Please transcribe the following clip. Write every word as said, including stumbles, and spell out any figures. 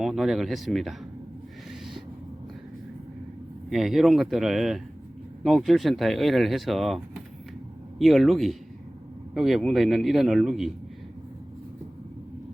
노력을 했습니다. 예, 이런 것들을 농업기술센터에 의뢰를 해서 이 얼룩이, 여기에 묻어있는 이런 얼룩이.